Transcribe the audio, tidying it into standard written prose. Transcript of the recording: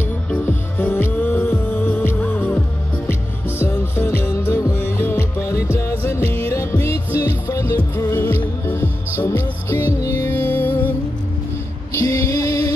Something in the way your body doesn't need a beat to find the groove. So I'm asking you, keep.